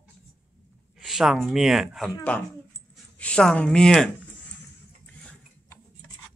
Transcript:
上面，很棒。上面。